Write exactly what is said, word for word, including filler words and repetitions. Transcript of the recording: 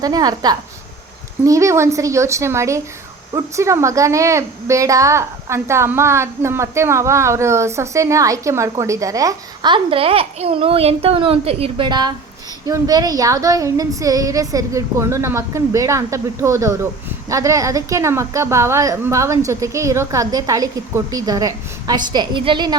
ಅಂತಲೇ ಅರ್ಥ. ನೀವೇ ಒಂದ್ಸರಿ ಯೋಚನೆ ಮಾಡಿ. ಹುಟ್ಸಿರೋ ಮಗನೇ ಬೇಡ ಅಂತ ಅಮ್ಮ, ನಮ್ಮ ಅತ್ತೆ ಮಾವ ಅವರು ಸೊಸೆನ ಆಯ್ಕೆ ಮಾಡ್ಕೊಂಡಿದ್ದಾರೆ. ಅಂದರೆ ಇವನು ಎಂಥವನು ಅಂತ ಇರಬೇಡ, ಇವನು ಬೇರೆ ಯಾವುದೋ ಹೆಣ್ಣಿನ ಸೀರೆ ಸೆರಗಿಡ್ಕೊಂಡು ನಮ್ಮ ಅಕ್ಕನ ಬೇಡ ಅಂತ ಬಿಟ್ಟು ಹೋದವರು. ಆದರೆ ಅದಕ್ಕೆ ನಮ್ಮ ಅಕ್ಕ ಭಾವ ಭಾವನ ಜೊತೆಗೆ ಇರೋಕ್ಕಾಗದೆ ತಾಳಿ ಕಿತ್ಕೊಟ್ಟಿದ್ದಾರೆ ಅಷ್ಟೇ. ಇದರಲ್ಲಿ.